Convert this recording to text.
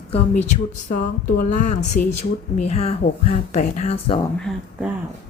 ก็มีชุด2ตัวล่าง4ชุดมี56 58 52 59